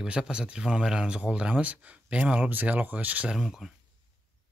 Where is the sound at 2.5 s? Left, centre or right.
Right.